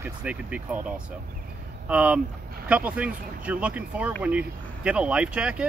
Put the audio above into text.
They could be called also. A couple things you're looking for when you get a life jacket.